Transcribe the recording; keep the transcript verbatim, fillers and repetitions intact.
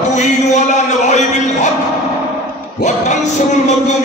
तुईनु अला नवाइबिल हक व तंसुरुल मज़लूम।